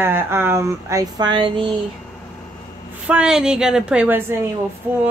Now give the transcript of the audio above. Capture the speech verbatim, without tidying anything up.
Um, I finally, finally gonna play Resident Evil four.